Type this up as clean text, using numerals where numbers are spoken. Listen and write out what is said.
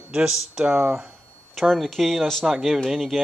Just turn the key. Let's not give it any gas.